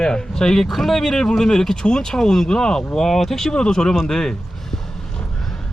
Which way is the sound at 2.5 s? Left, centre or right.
Centre.